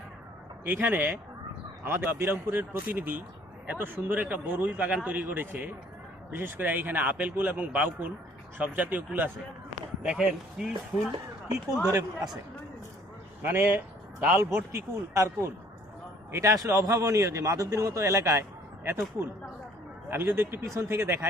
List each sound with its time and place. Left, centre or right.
0.6 s a man's voice: right
11.9 s speech: right
13.4 s a man's voice: right
14.7 s a man's voice: right
16.3 s a man's voice: right
18.9 s a man's voice: right